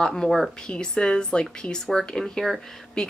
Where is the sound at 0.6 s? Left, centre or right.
Centre.